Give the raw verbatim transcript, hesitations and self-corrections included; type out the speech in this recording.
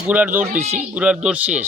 গুড়ার দৌড় দিছি, গুড়ার দৌড় শেষ।